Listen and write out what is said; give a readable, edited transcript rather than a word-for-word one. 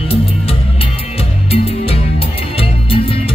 (no speech)